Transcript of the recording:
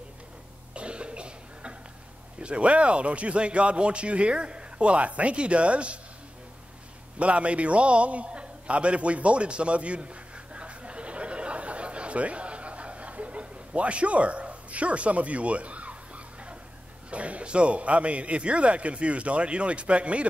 You say, well, don't you think God wants you here? Well, I think He does. But I may be wrong. I bet if we voted, some of you'd... See? Why, sure. Sure, some of you would. So, I mean, if you're that confused on it, you don't expect me to